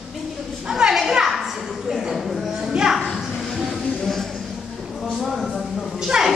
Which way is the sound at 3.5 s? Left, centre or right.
Centre.